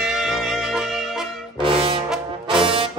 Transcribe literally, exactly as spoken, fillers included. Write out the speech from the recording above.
(no speech)